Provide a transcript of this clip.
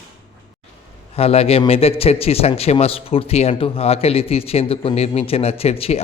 అలాగే మెదక్ చర్చి సంక్షేమ స్ఫూర్తి అంటూ ఆకలి తీర్చేందుకు నిర్మించిన చర్చి.